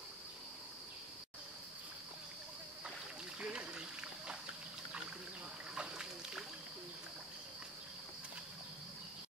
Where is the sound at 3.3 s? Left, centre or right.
Centre.